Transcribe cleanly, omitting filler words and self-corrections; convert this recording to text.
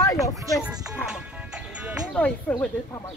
All your friends in Palma. You know your friend wey dey Palma.